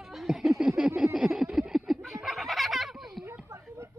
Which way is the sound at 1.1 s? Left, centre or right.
Centre.